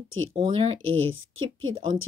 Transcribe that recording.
The owner is keep it until.